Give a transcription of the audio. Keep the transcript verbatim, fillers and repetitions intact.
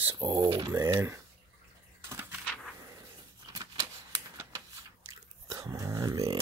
It's old, man. Come on, man.